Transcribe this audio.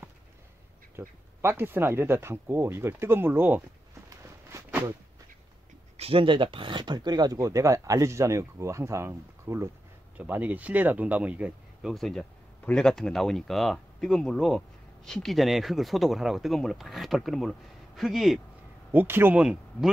저 바켓스나 이런 데 담고 이걸 뜨거운 물로 저 주전자에다 팔팔 끓여가지고 내가 알려주잖아요. 그거 항상 그걸로 저 만약에 실내에다 놓는다면 이게 여기서 이제 벌레 같은 거 나오니까 뜨거운 물로 심기 전에 흙을 소독을 하라고. 뜨거운 물로 팔팔 끓는 물로 흙이 5kg면 물.